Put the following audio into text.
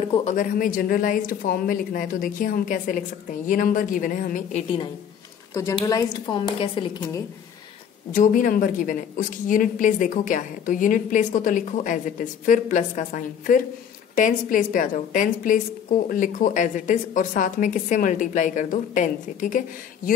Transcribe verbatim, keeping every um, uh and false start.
को अगर हमें जनरलाइज्ड फॉर्म में लिखना है तो देखिए हम कैसे लिख सकते हैं। ये नंबर गिवन है हमें एटी नाइन, तो जनरलाइज्ड फॉर्म में कैसे लिखेंगे, जो भी नंबर गिवन है उसकी यूनिट प्लेस देखो क्या है, तो यूनिट प्लेस को तो लिखो as it is, फिर प्लस का साइन, फिर टेंस प्लेस पे आ जाओ, टेंस प्लेस को लिखो as it is और साथ में किससे मल्टीप्लाई कर दो, टेन से, ठीक है।